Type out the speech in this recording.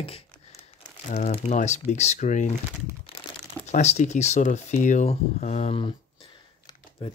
Nice big screen, plasticky sort of feel, but